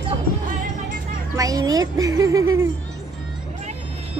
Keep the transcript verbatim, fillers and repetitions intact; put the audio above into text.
Mainit.